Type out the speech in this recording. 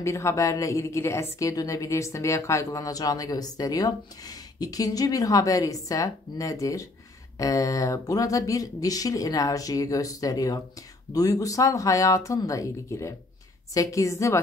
Bir haberle ilgili eskiye dönebilirsin veya kaygılanacağını gösteriyor. İkinci bir haber ise nedir? Burada bir dişil enerjiyi gösteriyor. Duygusal hayatınla ilgili. Sekizli.